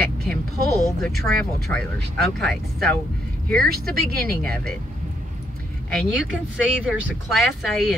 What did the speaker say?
That can pull the travel trailers. Okay, so here's the beginning of it. And you can see there's a Class A.